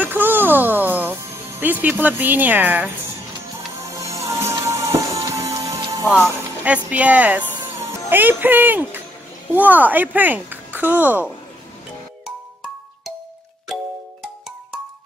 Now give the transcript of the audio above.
Cool. These people have been here. Wow. SBS. A Pink. Wow, A Pink. Cool.